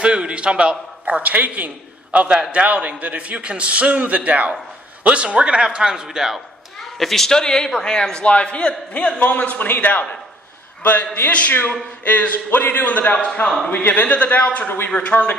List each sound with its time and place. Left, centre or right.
0.0 s a man's voice: right
1.2 s a man's voice: right
2.1 s a man's voice: right; by 6.4 s centre
7.0 s speech: centre
7.2 s a man's voice: centre; by 9.1 s left
9.2 s a man's voice: left
12.8 s a man's voice: left
13.4 s a man's voice: left
13.8 s a man's voice: left